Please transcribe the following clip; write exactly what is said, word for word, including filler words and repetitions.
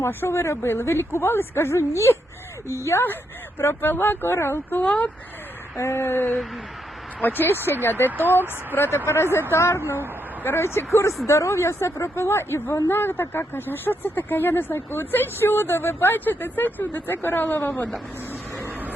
А що ви робили? Ви лікувались? Кажу, ні. Я пропила Coral Club, е, очищення, детокс, протипаразитарну. Коротше, курс здоров'я, все пропила, і вона така каже: а що це таке? Я не знаю, це чудо, ви бачите, це чудо, це коралова вода.